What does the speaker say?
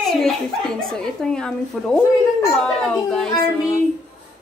Sweet 15. So, ito yung aming food. Oh, wow, guys. Army.